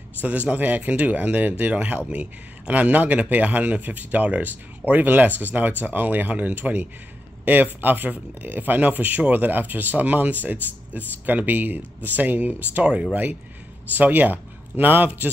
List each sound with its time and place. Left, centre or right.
0.2 s speech: right